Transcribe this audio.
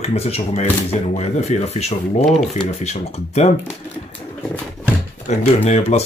كما تشوفوا معايا الميزان هو هذا، فيه l'afficheur اللور وفيه l'afficheur القدام. نديرو هنايا بلاصة.